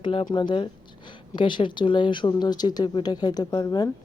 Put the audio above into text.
আপনাদের গ্যাসের চুলায় সুন্দর চিতই পিঠা খাইতে পারবেন।